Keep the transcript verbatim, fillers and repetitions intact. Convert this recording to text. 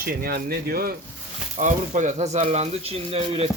Çin, yani ne diyor? Avrupa'da tasarlandı, Çin'de üretildi.